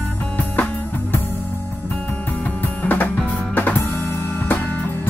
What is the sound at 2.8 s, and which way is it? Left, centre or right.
Music, left.